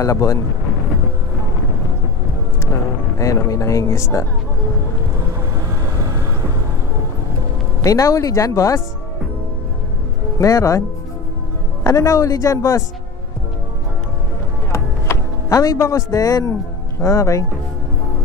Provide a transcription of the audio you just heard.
Malabon. Ayun, may nangingisda. May nahuli dyan, boss? Meron? Ano nahuli dyan, boss? Ah, may bangus din. Okay.